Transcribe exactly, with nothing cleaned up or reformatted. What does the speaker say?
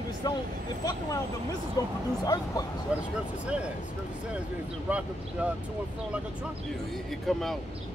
Stone, they fuck around, the missiles gonna produce earthquakes. Well, the scripture says, scripture says, if the rock uh, to and fro like a trumpet. Yeah, it, it come out.